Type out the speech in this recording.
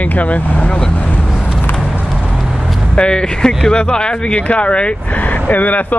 Incoming. No, they're not. Hey, because I saw Ashley get caught, right? And then I saw.